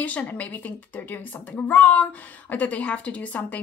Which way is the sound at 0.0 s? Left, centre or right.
Left.